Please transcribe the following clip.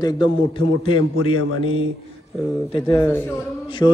एकदम मोठे मोठे एम्पोरियम आणि त्याचं.